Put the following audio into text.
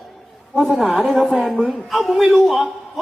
วาสนาเนี่ยนะแฟนมึง เอ้ามึงไม่รู้เหรอ